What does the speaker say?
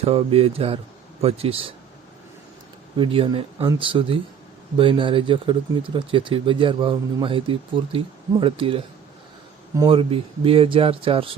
6/2025. વિડીયોને અંત સુધી બન્યા રહેજો ખેડૂત મિત્રો, જેથી બજાર ભાવની માહિતી પૂરતી મળતી રહે. મોરબી 2400.